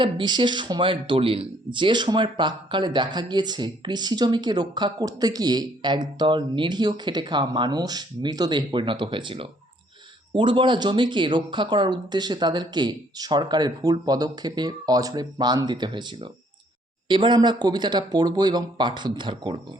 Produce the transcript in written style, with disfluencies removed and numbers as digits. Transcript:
বিশেষ সময়ের দলিল, যে সময়ের প্রাক্কালে দেখা গিয়েছে কৃষি জমিকে রক্ষা করতে গিয়ে একদল নিরীহ খেটে খাওয়া মানুষ মৃতদেহে পরিণত হয়েছিল। উর্বরা জমিকে রক্ষা করার উদ্দেশ্যে তাদেরকে সরকারের ভুল পদক্ষেপে অঝরে প্রাণ দিতে হয়েছিল। এবার আমরা কবিতাটা পড়ব এবং পাঠোদ্ধার করব।